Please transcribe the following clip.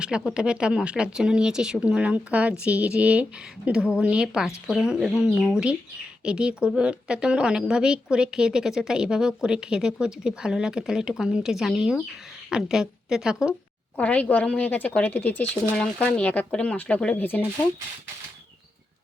মশলা করতে হবে। তা মশলার জন্য নিয়েছি শুকনো লঙ্কা, জিরে, ধনে, পাঁচফোড়ন এবং মৌরি। এ দিয়ে করবো। তা তোমরা অনেকভাবেই করে খেয়ে দেখেছো, তা এভাবেও করে খেয়ে দেখো। যদি ভালো লাগে তাহলে একটু কমেন্টে জানিও আর দেখতে থাকো। কড়াই গরম হয়ে গেছে, কড়াইতে দিয়েছি শুকনো লঙ্কা। আমি এক এক করে মশলাগুলো ভেজে নেব।